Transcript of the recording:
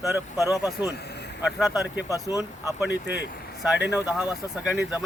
तर परवापासून 18 तारखेपासून आपण इथे 9:30-10 वाजता सगळ्यांनी जमा.